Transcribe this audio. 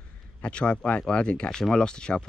I didn't catch them. I lost a chal.